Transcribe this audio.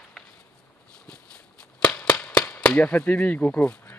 Fais gaffe à tes billes, Coco.